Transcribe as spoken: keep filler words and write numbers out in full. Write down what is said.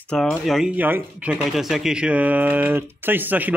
Ta, ja, ja, czekaj, to jest jakieś e, coś z zasilaniem.